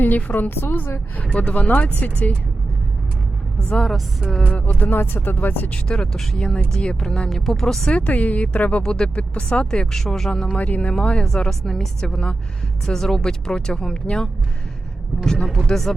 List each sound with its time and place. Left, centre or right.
0.3 s speech: left
1.2 s speech: left
3.7 s speech: centre
4.5 s speech: left
5.7 s speech: centre
7.9 s speech: left
8.8 s speech: centre
9.6 s speech: centre
15.6 s speech: centre